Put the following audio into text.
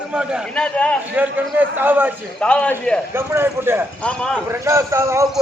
மாட்டேன். என்னடா? ஏற்கனவே சாவாச்சு. சாவாச்சு. கம்முனாய் போட்டு. ஆமா. இப்ப ரெண்டாவது சாவு ஆக.